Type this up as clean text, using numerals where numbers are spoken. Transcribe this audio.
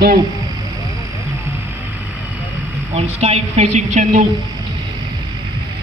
On strike facing Chandu.